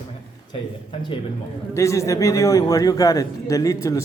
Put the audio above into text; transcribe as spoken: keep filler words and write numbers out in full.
เชท่านเชเป็นหมอ This is the video where you got it, the little.